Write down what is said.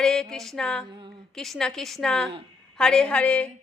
Hare Krishna Krishna Krishna Hare Hare.